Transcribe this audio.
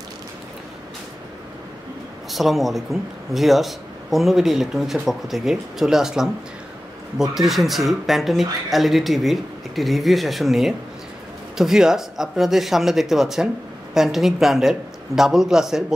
আসসালামু আলাইকুম ভিউয়ার্স, পণ্যবিডি ইলেকট্রনিক্সের পক্ষ থেকে চলে আসলাম 32 ইঞ্চি প্যান্টানিক এলইডি টিভির একটি রিভিউ সেশন নিয়ে। তো ভিউয়ার্স, আপনাদের সামনে দেখতে পাচ্ছেন প্যান্টানিক ব্র্যান্ডের ডাবল গ্লাসের।